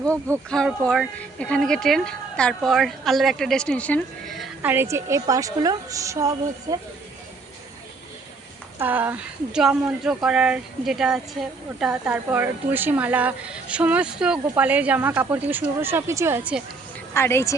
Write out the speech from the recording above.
ভোগ খাওয়ার পর এখান থেকে ট্রেন, তারপর আলাদা একটা ডেস্টিনেশন। আর এই যে এই পাশগুলো সব হচ্ছে জপ মন্ত্র করার যেটা আছে ওটা, তারপর তুলসী মালা, সমস্ত গোপালের জামা কাপড় থেকে শুরু করে সব কিছু আছে। আর এই যে।